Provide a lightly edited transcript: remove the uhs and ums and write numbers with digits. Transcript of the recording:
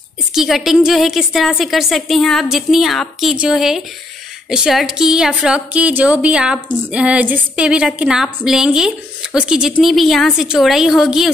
इसकी कटिंग जो है किस तरह से कर सकते हैं आप, जितनी आपकी जो है शर्ट की या फ्रॉक की जो भी आप जिस पे भी रख के नाप लेंगे उसकी जितनी भी यहाँ से चौड़ाई होगी।